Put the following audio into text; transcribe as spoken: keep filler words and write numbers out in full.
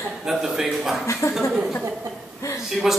Not the fake one. She was